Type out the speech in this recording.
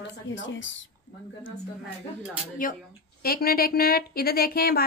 Yes. मन कर रहा उसका, मैं भी खिला देती हूँ। एक मिनट, एक मिनट, इधर देखें।